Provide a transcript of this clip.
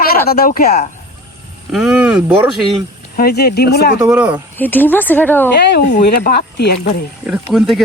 দাদা উখা। বড় শিং। হই যে ডিমুলা। কত বড়? এই ডিম আছে বেরো। এই ও এটা বাতি একবারে। এটা কোন থেকে?